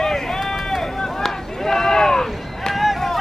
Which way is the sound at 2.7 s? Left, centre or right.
Centre.